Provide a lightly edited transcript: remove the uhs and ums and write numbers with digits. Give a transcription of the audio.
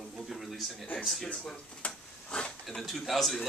We'll be releasing it next year. In the 2011.